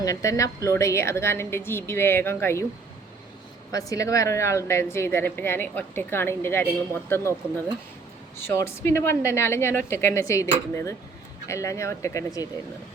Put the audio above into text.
അങ്ങനെ തന്നെ അപ്ലോഡ് ചെയ്യുക. അത് കാരണം എന്റെ GB വേഗം കഴിയും. ഫസ്റ്റിലൊക്കെ വേറെ ഒരാളുണ്ടായിരുന്നു ചെയ്തു തരാം. ഇപ്പം ഞാൻ ഒറ്റക്കാണ് എന്റെ കാര്യങ്ങൾ മൊത്തം നോക്കുന്നത്. ഷോർട്സ് പിന്നെ പണ്ടെന്നാലും ഞാൻ ഒറ്റയ്ക്ക് തന്നെ ചെയ്തിരുന്നത്. എല്ലാം ഞാൻ ഒറ്റയ്ക്ക് തന്നെ ചെയ്തിരുന്നത്.